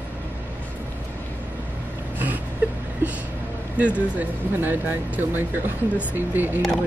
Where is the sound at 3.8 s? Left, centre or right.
Right.